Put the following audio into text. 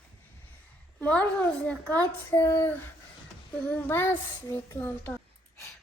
Можна злякатися без світла.